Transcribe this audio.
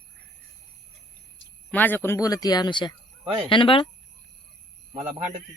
माझ्याकडून बोलत आहे अनुषा. होय. है ना बाळ? मला भांडत.